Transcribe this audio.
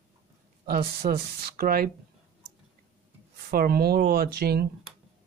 Subscribe for more watching.